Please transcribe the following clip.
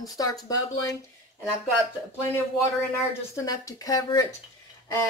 It starts bubbling, and I've got plenty of water in there, just enough to cover it.